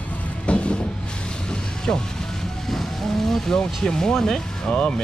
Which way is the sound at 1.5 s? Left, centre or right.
Centre.